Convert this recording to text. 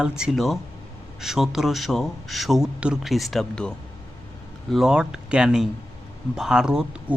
ছিল 1770 খ্রিস্টাব্দ। লর্ড ক্যানিং ভারত।